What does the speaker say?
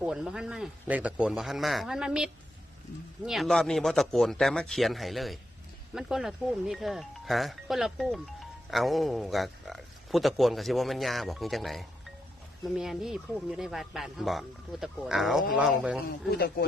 กนบ่ทันมา เลขตะโกนบ่ทันมา บ่ทันมามิดเงียบ รอบนี้บ่ตะโกนแต่มาเขียนให้เลย มันคนละภูมินี่เธอ ฮะ คนละภูมิ เอาก็ผู้ตะโกนก็สิบ่แม่นย่าบอกนี่จังไหน มาแม่นที่ภูมิอยู่ในวัดบ้านเฮา บ่ ผู้ตะโกน เอาลองเบิ่ง ผู้ตะโกน